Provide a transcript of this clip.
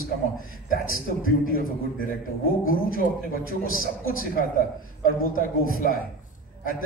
Come on. That's the beauty of a good director. वो गुरु जो अपने बच्चों को सब कुछ सिखाता और बोलता है, "Go fly." At